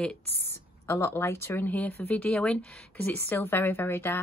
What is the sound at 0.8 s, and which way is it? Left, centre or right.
Speech, left.